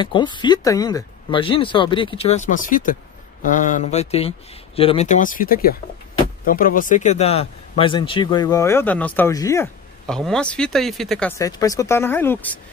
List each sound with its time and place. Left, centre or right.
0.0 s speech: centre